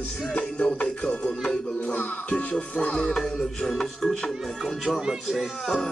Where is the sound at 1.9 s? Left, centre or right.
Left.